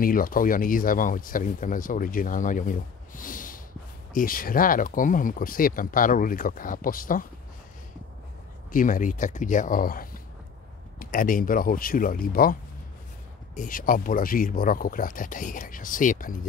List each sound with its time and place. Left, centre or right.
0.0 s speech: left
8.7 s speech: left
13.6 s speech: left